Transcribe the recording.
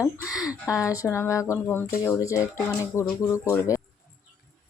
আর সোনামা এখন ঘুম থেকে উঠেছে, একটুখানি ঘুরু ঘুরু করবে।